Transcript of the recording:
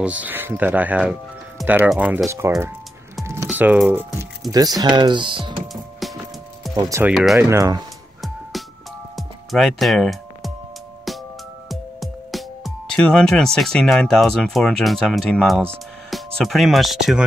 That I have that are on this car. So this has, I'll tell you right now, right there, 269,417 miles. So pretty much